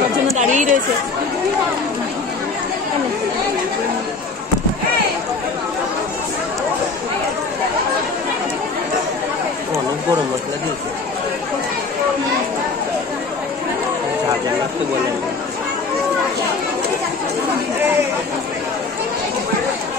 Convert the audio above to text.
জন্য দাঁড়িয়েই রয়েছে। অনেক গরম মশলা দিয়েছে, ঝাল লাগতে বলে।